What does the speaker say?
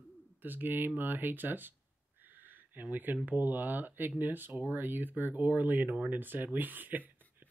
This game hates us, and we couldn't pull a Ignis or a Youthberk or a Lianorn. Instead, we get